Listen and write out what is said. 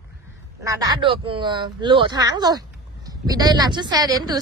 Là đã được nửa tháng rồi. Vì đây là chiếc xe đến từ.